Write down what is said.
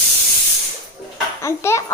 అంటే.